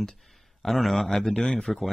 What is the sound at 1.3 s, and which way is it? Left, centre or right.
Speech, left.